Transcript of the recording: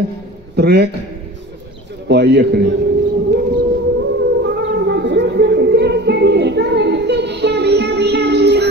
Трек. Поехали.